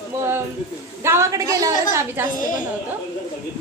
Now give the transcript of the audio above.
गावाकडे गेल्यावरच आम्ही जास्त बनवतो.